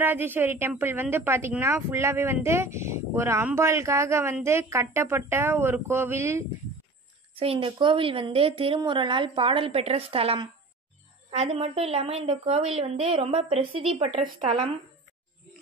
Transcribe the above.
Rajeswari temple வந்து பார்த்திங்கன்னா ஃபுல்லாகவே வந்து ஒரு அம்பாளுக்காக வந்து கட்டப்பட்ட ஒரு கோவில். ஸோ இந்த கோவில் வந்து திருமுறளால் பாடல் பெற்ற ஸ்தலம். அது மட்டும் இல்லாமல் இந்த கோவில் வந்து ரொம்ப பிரசித்தி பெற்ற ஸ்தலம்.